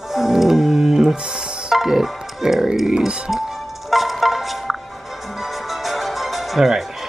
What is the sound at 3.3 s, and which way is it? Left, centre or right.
Music, centre.